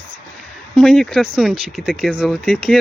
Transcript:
Мої красунчики такі золоті, які.